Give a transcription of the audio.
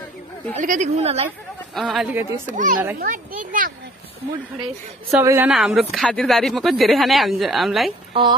अलिकति घुम्नलाई। अलिकति यसो घुम्नलाई। मुड फ्रेस। सबैजना हाम्रो खातिरदारीमा कति धेरै खाने हामीलाई।